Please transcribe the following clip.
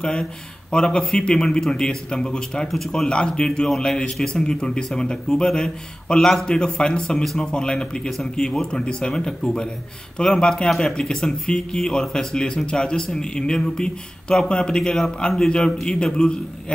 है और आपका फी पेमेंट भी 28 सितंबर को स्टार्ट हो चुका है और लास्ट डेट जो है ऑनलाइन रजिस्ट्रेशन की 27 अक्टूबर है और last date of final submission of online application की वो 27 अक्टूबर है। तो अगर हम बात करें यहाँ पे एप्लीकेशन फ़ी की और facilitation charges in Indian rupee, तो आपको यहाँ पे देखिए अगर आप अनरिजर्व EWS।